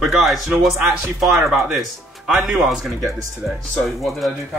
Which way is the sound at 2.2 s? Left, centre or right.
Centre.